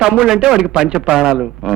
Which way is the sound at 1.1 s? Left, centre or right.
Centre.